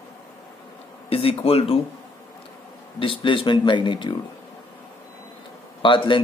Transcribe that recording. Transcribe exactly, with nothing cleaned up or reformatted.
is equal to displacement magnitude. Path length.